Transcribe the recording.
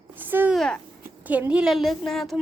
เสื้อเข็มที่ระลึกนะครับ